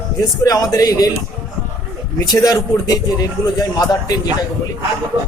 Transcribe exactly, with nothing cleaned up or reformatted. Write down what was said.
বিশেষ করে আমাদের এই রেল মেচেদার উপর দিয়ে যে রেলগুলো যায়, মাদার ট্রেন যেটাকে বলি।